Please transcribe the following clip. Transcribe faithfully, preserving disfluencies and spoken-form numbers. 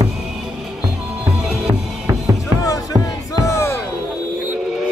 추신수.